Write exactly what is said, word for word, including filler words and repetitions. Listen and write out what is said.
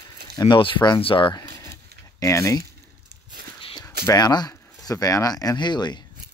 And those friends are Annie, Vanna, Savannah, and Haley.